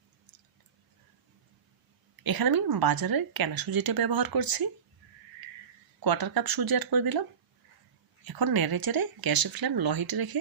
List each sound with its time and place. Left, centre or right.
2.2 s speech: right
6.0 s speech: right